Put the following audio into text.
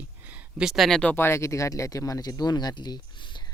बिस्तान्या तो पाळ्या किती घातल्या? ते म्हणायचे दोन घातली.